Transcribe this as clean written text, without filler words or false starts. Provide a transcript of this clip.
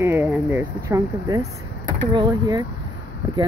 And there's the trunk of this Corolla here. Again,